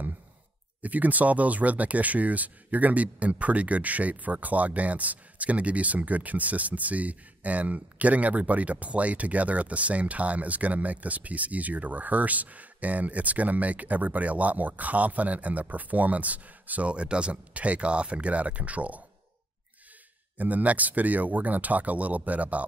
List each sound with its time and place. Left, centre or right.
0.8 s speech: right
20.3 s speech: right